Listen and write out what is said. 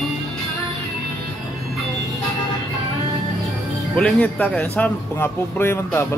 Bulingit ta kay sa mga pobre man ta.